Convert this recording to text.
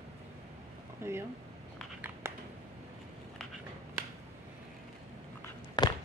Obvio.